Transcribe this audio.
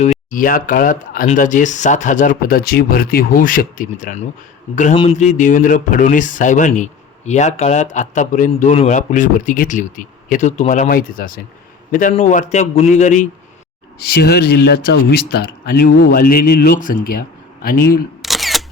या काळात अंदाजे 7,000 पदाची भरती होऊ शकते. मित्रांनो, गृहमंत्री देवेंद्र फडणवीस साहेबांनी या काळात आत्तापर्यंत दोन वेळा पोलीस भरती घेतली होती, हे तर तुम्हाला माहितीच असेल. मित्रांनो, वाढत्या गुन्हेगारी, शहर जिल्ह्याचा विस्तार आणि व वाढलेली लोकसंख्या आणि